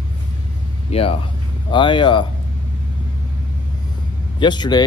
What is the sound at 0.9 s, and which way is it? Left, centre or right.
Speech, centre.